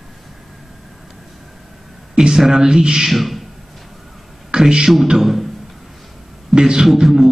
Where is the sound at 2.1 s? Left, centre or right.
Right.